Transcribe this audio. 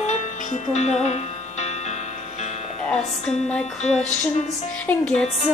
People know. Ask them my questions and get some.